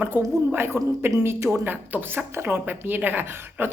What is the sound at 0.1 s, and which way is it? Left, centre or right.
A woman's voice, right.